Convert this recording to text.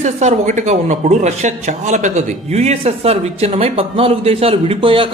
USSR ఒకటిగా ఉన్నప్పుడు Russia చాలా పెద్దది. యుఎస్ఎస్ఆర్ విచ్ఛిన్నమై 14 దేశాలు విడిపోయాక